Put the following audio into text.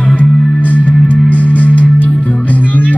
(no speech)